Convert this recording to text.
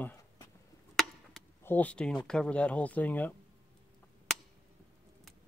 Holstein will cover that whole thing up.